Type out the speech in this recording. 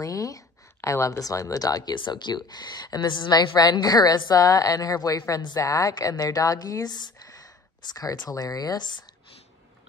I love this one. The doggy is so cute. And this is my friend Carissa and her boyfriend Zach and their doggies. This card's hilarious.